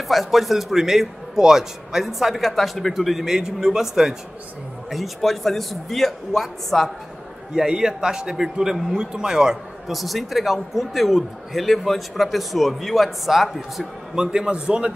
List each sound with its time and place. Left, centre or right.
0.1 s a man's voice: centre
3.3 s a man's voice: centre
7.5 s a man's voice: centre
9.8 s a man's voice: centre
14.1 s a man's voice: centre